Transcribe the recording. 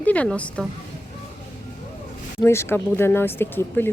90. Знижка буде на ось такі.